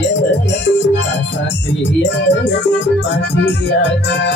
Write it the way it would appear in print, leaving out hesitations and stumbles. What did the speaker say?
Pasakriya, patiya.